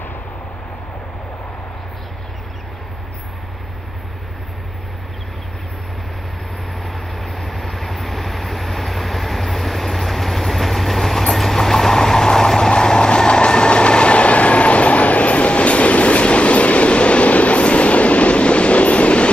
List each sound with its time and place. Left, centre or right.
6.8 s vehicle: centre; by 19.3 s left